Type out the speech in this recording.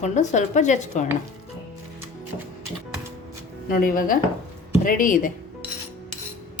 ಕೊಂಡು ಸ್ವಲ್ಪ ಜಜ್ಕೊಳ್ಳೋಣ. ನೋಡಿ, ಇವಾಗ ರೆಡಿ ಇದೆ.